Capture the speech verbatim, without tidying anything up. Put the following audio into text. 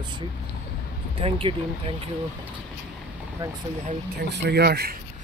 Thank you team, thank you, thanks for your help, thanks for your.